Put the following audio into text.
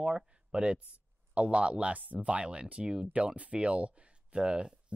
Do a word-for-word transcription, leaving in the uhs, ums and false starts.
But it's a lot less violent. You don't feel the